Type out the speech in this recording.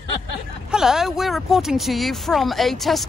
Hello, we're reporting to you from a Tesco.